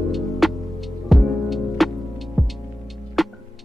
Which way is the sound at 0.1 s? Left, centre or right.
Centre.